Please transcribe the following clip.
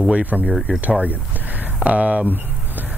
Away from your target.